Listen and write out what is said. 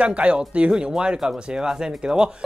たんかよっていう風に思われるかもしれませんけども、